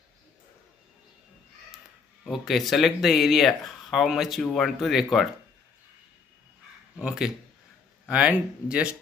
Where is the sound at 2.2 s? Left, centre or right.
Centre.